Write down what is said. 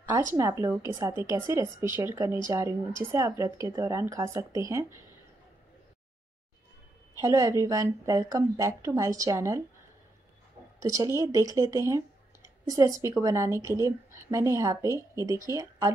आज मैं आप लोगों के साथ एक ऐसी रेसिपी शेयर करने जा रही हूँ जिसे आप व्रत के दौरान खा सकते हैं। Hello everyone, welcome back to my channel. तो चलिए देख लेते हैं। इस रेसिपी को बनाने के लिए मैंने यहाँ पे ये देखिए आलू।